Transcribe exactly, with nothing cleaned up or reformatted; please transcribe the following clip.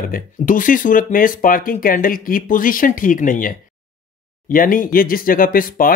दें। दूसरी सूरत में स्पार्किंग कैंडल की पोजीशन ठीक नहीं है, यानी ये जिस जगह पे स्पार्क।